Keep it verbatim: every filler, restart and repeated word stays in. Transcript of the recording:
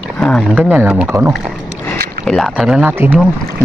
Ah, ganyan lang mga kauno. Ilatag lang natin yung